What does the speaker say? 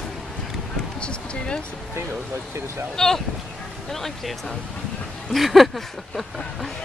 It's just potatoes? Potatoes, like potato salad. Oh, I don't like potato salad.